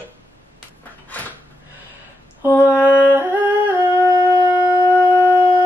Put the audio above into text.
Whoa.